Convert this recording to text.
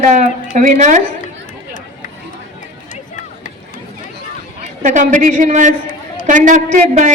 The winners. The competition was conducted by